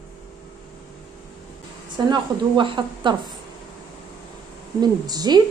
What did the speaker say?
سنأخذ واحد الطرف من الدجين.